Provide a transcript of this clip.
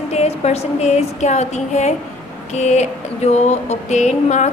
Percentage क्या होती है कि जो ऑब्टेन्ड मार्क्स।